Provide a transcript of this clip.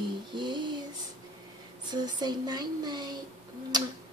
Yes. So say night night.